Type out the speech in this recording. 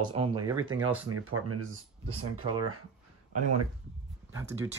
Only. Everything else in the apartment is the same color. I didn't want to have to do too